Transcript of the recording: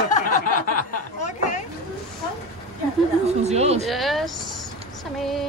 Okay. This one's yours. Yes. Sammy.